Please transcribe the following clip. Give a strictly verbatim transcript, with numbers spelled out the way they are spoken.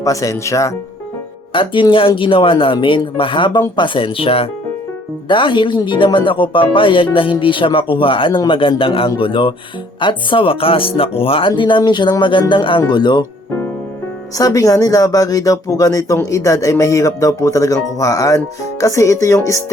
Pasensya. At yun nga ang ginawa namin, mahabang pasensya. Dahil hindi naman ako papayag na hindi siya makuhaan ng magandang anggulo. At sa wakas, nakuhaan din namin siya ng magandang anggulo. Sabi nga nila, bagay daw po ganitong edad ay mahirap daw po talagang kuhaan kasi ito yung.